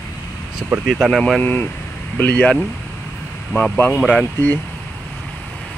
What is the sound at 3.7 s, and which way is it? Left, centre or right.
Speech, left.